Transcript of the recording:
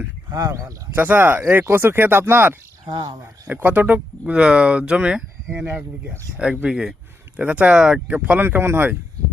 হ্যাঁ, ভালো। চাচা, এই কচু ক্ষেত আপনার? হ্যাঁ, আমার। কতটুক জমি? এখানে 1 বিঘে আছে। 1 বিঘে। তো চাচা, ফলন কেমন হয়?